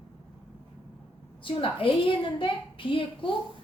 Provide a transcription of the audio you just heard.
지훈아, A 했는데 B 했고.